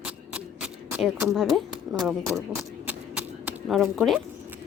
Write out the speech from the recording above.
এরকমভাবে নরম করব। নরম করে।